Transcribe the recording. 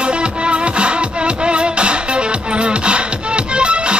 (no speech)